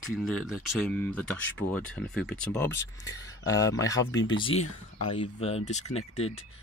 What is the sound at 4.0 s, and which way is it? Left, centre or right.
Speech, left.